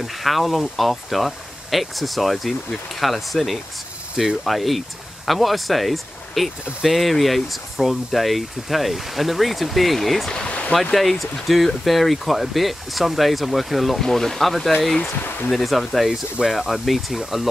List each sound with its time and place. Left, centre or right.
0.0 s speech: centre
14.0 s speech: centre
16.1 s speech: centre
16.5 s speech: centre